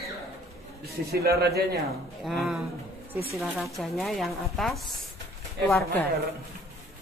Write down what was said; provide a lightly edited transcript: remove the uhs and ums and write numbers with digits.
Sisila rajanya. Nah, sisilah rajanya yang atas keluarga.